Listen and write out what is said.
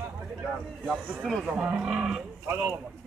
Ya yaptırsın o zaman. Hadi oğlum.